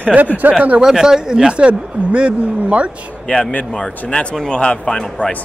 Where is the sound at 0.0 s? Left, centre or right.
Right.